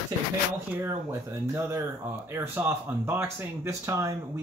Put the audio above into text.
Tape Hale here with another Airsoft unboxing. This time we